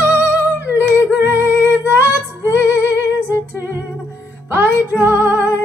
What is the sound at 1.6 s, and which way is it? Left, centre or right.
Female singing, right.